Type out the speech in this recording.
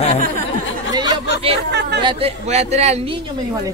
Me dijo porque voy a traer al niño, me dijo.